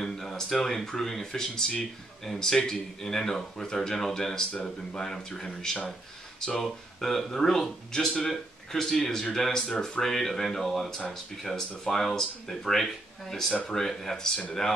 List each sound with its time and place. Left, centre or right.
0.0 s speech: centre